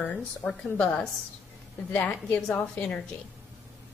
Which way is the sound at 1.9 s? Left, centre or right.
Left.